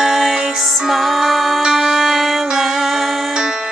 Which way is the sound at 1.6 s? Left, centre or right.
Centre.